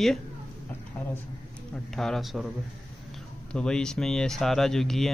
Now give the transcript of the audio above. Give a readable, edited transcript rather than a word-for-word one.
ये 1800 रुपये। तो भाई इसमें ये सारा जो घी है।